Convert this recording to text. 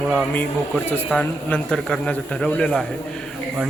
आम्ही भोकरचं स्थान नंतर करण्याचं ठरवलेलं आहे. आणि